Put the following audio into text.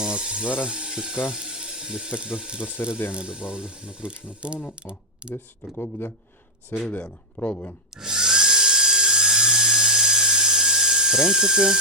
От, зараз чутка десь так до середини добавлю. Накручу на повну. О, десь тако буде середина. Пробуємо. В принципі,